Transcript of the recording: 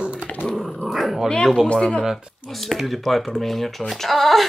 Ali ljubomoran, brate. Pa se PewDiePie promenio, čoveče.